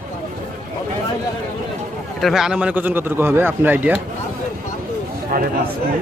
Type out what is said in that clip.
এটার ভাই আনুমানিক ওজন কতটুকু হবে আপনার আইডিয়া? 5.5।